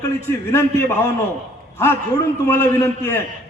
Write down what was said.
कळकळीची विनंती आहे भावानो, हात जोडून तुम्हाला विनंती आहे.